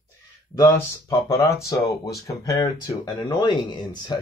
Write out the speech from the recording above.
Thus, Paparazzo was compared to an annoying insect.